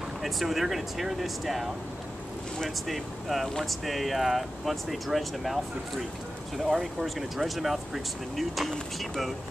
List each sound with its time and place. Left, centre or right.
0.2 s speech: centre